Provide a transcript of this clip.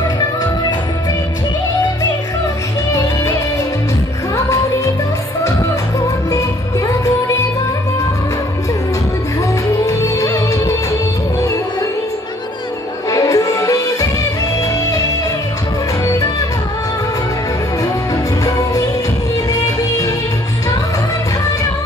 পৃথিৱী সাক্ষী সামৰি দুচকুতে ত্যাগৰে বানা দুধাৰি। তুমি দেৱী সুন্দৰ, তুমি দেৱী।